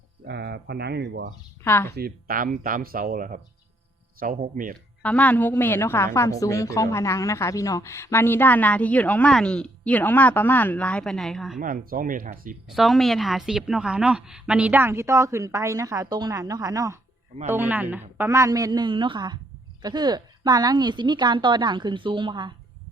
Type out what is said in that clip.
ผนังนี่บ่ ค่ะ ก็สิตามเสาแหละครับ เสา6 เมตร ประมาณ6 เมตรเนาะค่ะ ผนัง ความสูง 6 เมตร ของผนังนะคะ พี่น้องมานี้ด้านหน้าที่ยื่นออกมานี่ยื่นออกมาประมาณหลายปานใดคะ ประมาณ2เมตร50ครับ 2 เมตร50เนาะค่ะเนาะมานี้ด่างที่ต่อขึ้นไปนะคะ ตรงนั้นเนาะค่ะเนาะ ประมาณ ตรงนั้นนะ เมตรหนึ่งครับ ประมาณเมตรหนึ่งเนาะค่ะ ก็คือบ้านหลังนี้สิมีการต่อด่างขึ้นสูงบ่คะ